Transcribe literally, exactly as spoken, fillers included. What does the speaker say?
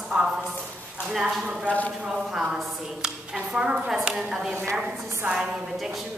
Office of National Drug Control Policy and former president of the American Society of Addiction.